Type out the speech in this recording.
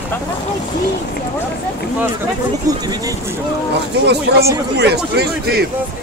Будь ласка, не провокуйте, відійдіть. А хто вас провокує? Ти.